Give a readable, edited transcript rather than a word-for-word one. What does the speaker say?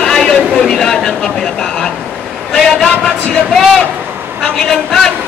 Ayaw po nila ng kapayapaan. Kaya dapat sila po ang ilantad.